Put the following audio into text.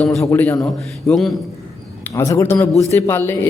তোমরা সকলেই জানো এবং আশা করি তোমরা বুঝতেই পারলে।